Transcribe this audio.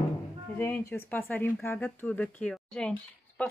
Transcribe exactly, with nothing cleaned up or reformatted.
Gente, os passarinhos cagam tudo aqui, ó. Gente, os